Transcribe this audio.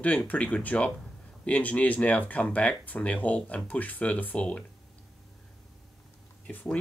Doing a pretty good job. The engineers now have come back from their halt and pushed further forward. If we